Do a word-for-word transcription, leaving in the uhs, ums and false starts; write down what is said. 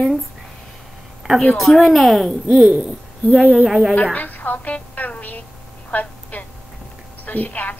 Of the Q and A. Yeah. Yeah, yeah, yeah, yeah, yeah. I'm just helping her read questions so she can answer.